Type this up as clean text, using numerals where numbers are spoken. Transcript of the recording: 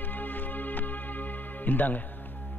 இந்தாங்க.